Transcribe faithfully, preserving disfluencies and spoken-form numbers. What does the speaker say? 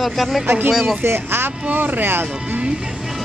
Carne con Aquí huevo. Dice aporreado. Mm.